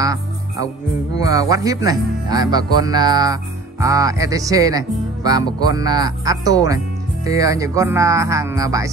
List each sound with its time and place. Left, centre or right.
0.0 s music: centre
1.2 s speech: centre